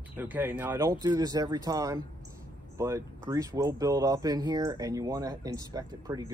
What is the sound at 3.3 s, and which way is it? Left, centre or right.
Speech, centre.